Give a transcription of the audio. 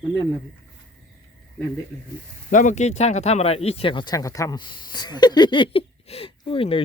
มันแน่นแล้วพี่ แน่นเดะเลยครับ แล้วเมื่อกี้ช่างเขาทำอะไรอีเชียเขาช่างเขาทำ อุ้ยเหนื่อย